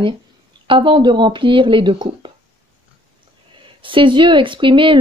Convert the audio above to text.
avant de remplir les deux coupes. Ses yeux exprimaient